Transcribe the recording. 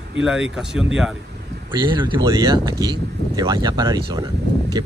y la dedicación diaria. Hoy es el último día aquí, te vas ya para Arizona. ¿Qué